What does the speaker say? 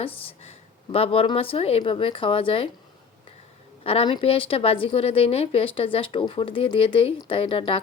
মাছ বা বড় মাছও এইভাবে খাওয়া যায়। আর আমি পেঁয়াজটা বাজি করে দিই নাই, পেঁয়াজটা জাস্ট উপর দিয়ে দিয়ে দিই, তাই এটা।